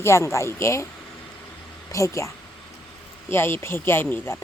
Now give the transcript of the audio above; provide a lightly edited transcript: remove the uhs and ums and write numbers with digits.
백야인가 이게? 백야. 이 아이 백야입니다.